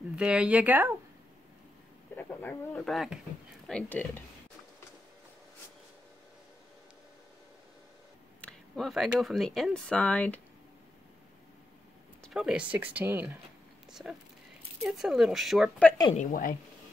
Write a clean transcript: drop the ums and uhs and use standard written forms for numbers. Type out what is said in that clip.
There you go. Did I put my ruler back? I did. Well, if I go from the inside, it's probably a 16. So it's a little short, but anyway.